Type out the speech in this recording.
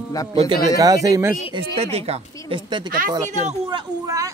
Porque de cada 6 meses. Estética, estética toda la piel.